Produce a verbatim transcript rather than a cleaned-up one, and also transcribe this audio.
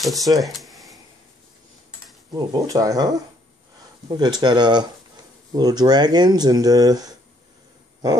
Let's see. Little bow tie, huh? Look, it's got uh, little dragons and uh, oh.